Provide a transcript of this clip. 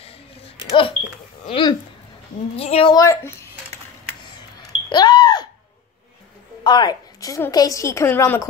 You know what? Ah! Alright, just in case he comes around the corner.